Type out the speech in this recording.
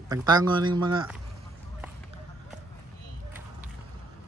Tangtango ning mga.